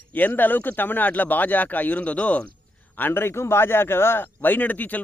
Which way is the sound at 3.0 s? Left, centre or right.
Left.